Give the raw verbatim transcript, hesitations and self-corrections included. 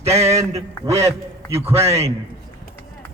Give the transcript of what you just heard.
Stand with Ukraine.